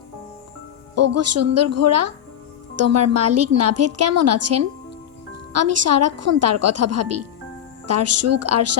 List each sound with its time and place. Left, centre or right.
0.9 s a woman's voice: right